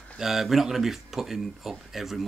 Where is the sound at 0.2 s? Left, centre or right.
Centre.